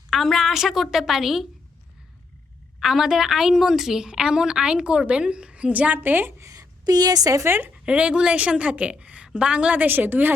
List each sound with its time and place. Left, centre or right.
0.1 s a woman's voice: centre
2.8 s a woman's voice: centre; by 6.0 s right
6.0 s a woman's voice: right
7.4 s a woman's voice: right
7.7 s a woman's voice: right
9.7 s a woman's voice: right